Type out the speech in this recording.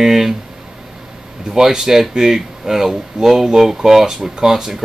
In a device that big at a low, low cost with constant